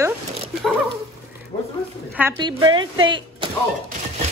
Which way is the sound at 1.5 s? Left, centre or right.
Left.